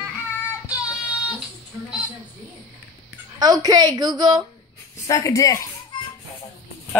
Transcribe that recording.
Okay, Google. Suck a dick.